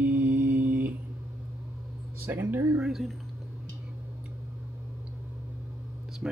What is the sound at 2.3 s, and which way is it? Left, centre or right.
Speech, right.